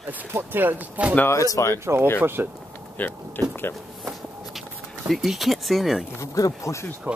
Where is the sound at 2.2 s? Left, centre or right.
Right.